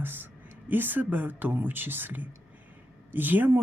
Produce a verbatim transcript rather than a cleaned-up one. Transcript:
І себе в тому числі. Є.